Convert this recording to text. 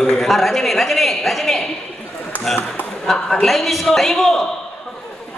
Rajani Rajani Rajani live తీసుకో, live.